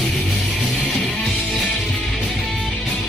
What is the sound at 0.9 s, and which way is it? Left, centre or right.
Music, centre.